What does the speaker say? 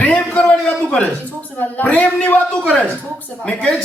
પ્રેમ કરવાની વાતો કરે છે. He talks about love. પ્રેમની વાતો કરે છે ને કહે.